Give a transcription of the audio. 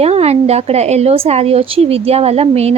And అక్కడ yellow sari వచ్చి విద్య వాళ్ళ మేన.